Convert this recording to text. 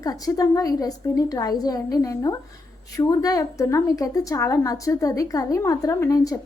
ఖచ్చితంగా ఈ రెసిపీని ట్రై చేయండి. నేను షూర్గా చెప్తున్నా, మీకైతే చాలా నచ్చుతుంది. కర్రీ మాత్రం నేను.